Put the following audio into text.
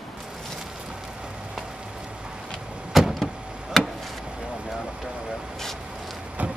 Piano, piano, piano, piano.